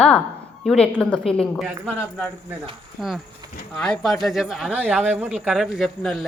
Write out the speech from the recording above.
ఇవిడు ఎట్లుందో ఫీలింగ్. యజమాని అడుగుతున్నాను. ఆయపాట్ల చెప్పి అన్న 50 మూటలు కరెక్ట్ చెప్పిన.